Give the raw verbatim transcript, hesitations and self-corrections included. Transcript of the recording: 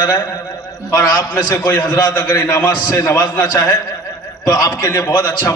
रहा है और आप में से कोई हजरात अगर इनामात से नवाजना चाहे तो आपके लिए बहुत अच्छा।